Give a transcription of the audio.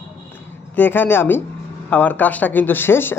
তো এখানে আমি আমার কাজটা কিন্তু শেষ।